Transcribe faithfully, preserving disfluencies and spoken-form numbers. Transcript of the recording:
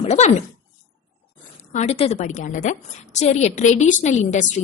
നമ്മൾ പറഞ്ഞു. അടുത്തത് പഠിക്കാനുള്ളത് ചെറിയ ട്രഡീഷണൽ ഇൻഡസ്ട്രി.